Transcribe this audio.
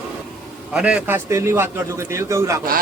અને ખાસ તેલની વાત કરજો કે તેલ કયું રાખો?